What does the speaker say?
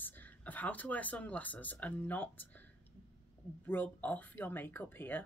Of how to wear sunglasses and not rub off your makeup here.